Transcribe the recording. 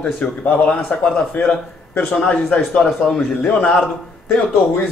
Aconteceu, que vai rolar nessa quarta-feira. Personagens da história, falamos de Leonardo, tem o Tô Ruiz.